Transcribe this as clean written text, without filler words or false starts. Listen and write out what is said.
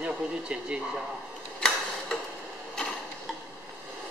要回去剪辑一下啊。